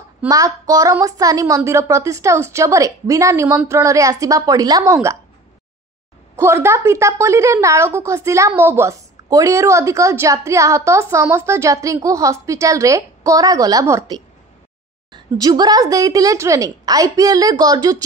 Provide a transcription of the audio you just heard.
ମା କରମସାନୀ ମନ୍ଦିର ପ୍ରତିଷ୍ଠା ଉତ୍ସବରେ ବିନା ନିମନ୍ତ୍ରଣରେ ଆସିବା ପଡ଼ିଲା ମହଙ୍ଗା। ଖୋର୍ଦ୍ଧା ପିତାପଲ୍ଲୀରେ ନାଳକୁ ଖସିଲା ମୋ ବସ୍। 20ରୁ ଅଧିକ ଯାତ୍ରୀ ଆହତ, ସମସ୍ତ ଯାତ୍ରୀଙ୍କୁ ହସ୍ପିଟାଲରେ କରାଗଲା ଭର୍ତ୍ତି। ଯୁବରାଜ ଦେଇଥିଲେ ଟ୍ରେନିଂ, ଆଇପିଏଲ୍ରେ ଗର୍ଜୁଛି।